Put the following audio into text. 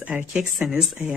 Erkekseniz eğer.